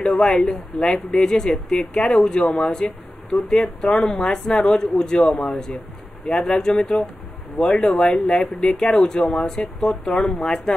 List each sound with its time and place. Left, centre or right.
0.1 s speech: centre
0.5 s speech: centre
6.5 s speech: centre